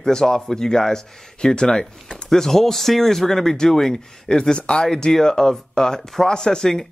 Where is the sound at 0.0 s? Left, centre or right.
Centre.